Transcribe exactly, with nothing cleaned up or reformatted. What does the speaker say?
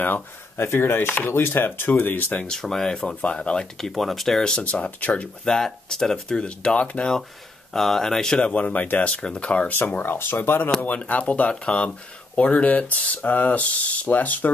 Now, I figured I should at least have two of these things for my iPhone five. I like to keep one upstairs since I'll have to charge it with that instead of through this dock now. Uh, and I should have one on my desk or in the car or somewhere else. So I bought another one, apple dot com, ordered it uh, last Thursday.